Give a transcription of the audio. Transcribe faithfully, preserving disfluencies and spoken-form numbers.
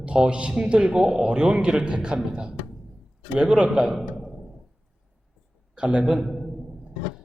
더 힘들고 어려운 길을 택합니다. 왜 그럴까요? 갈렙은